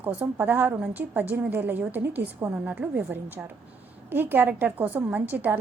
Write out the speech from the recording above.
కోసం 16 నుంచి 18 ఏళ్ల యువతిని తీసుకోనున్నట్లు వివరించారు. ఈ క్యారెక్టర్ కోసం మంచి టాలెంట్.